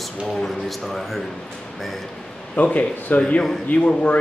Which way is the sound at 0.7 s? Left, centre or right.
Centre.